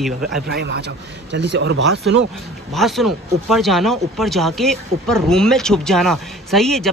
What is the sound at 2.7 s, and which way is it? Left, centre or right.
Speech, centre.